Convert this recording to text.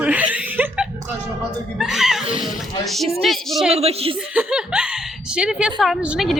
Şimdi Buraları da kes. Şerifiye Sarnıcı'na gidiyoruz.